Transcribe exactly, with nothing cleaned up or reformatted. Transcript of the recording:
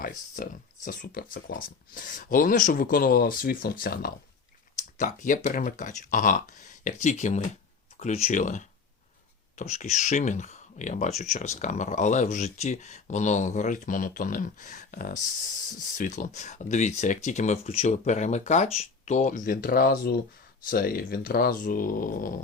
Це, це супер, це класно. Головне, щоб виконувала свій функціонал. Так, є перемикач. Ага, як тільки ми включили трошки shimming, я бачу через камеру, але в житті воно горить монотонним е, світлом. Дивіться, як тільки ми включили перемикач, то відразу це відразу.